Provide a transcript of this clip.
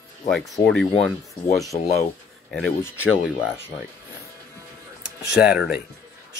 Like 41 was the low, and it was chilly last night. Saturday,